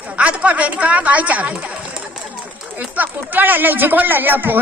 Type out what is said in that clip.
അതുകൊണ്ട് എനിക്ക് ആ വായിച്ചറിയാം. ഇപ്പൊ കുട്ടികളെല്ലാം ഇജുകൊള്ളെല്ലാം.